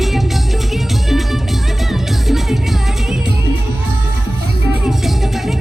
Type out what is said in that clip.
BMW घेऊन आला दादा नंबर गाडी. पंढरी.